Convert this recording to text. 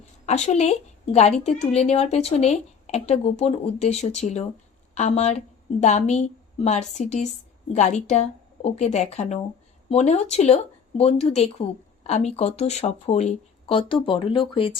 আসলে গাড়িতে তুলে নেওয়ার পেছনে একটা গোপন উদ্দেশ্য ছিল, আমার দামি মার্সিডিস গাড়িটা ওকে দেখানো। মনে হচ্ছিল বন্ধু দেখুক আমি কত সফল, কত বড়লোক হয়েছি।